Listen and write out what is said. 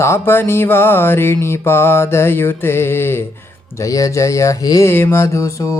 ತಾಪನಿವಾರಿಣಿ ಪಾದಯುತೆ ಜಯ ಜಯ ಹೇ.